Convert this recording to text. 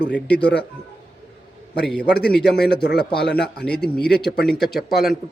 రెడ్డి దొర. మరి ఎవరిది నిజమైన దొరల పాలన అనేది మీరే చెప్పండి. ఇంకా చెప్పాలనుకుంటే.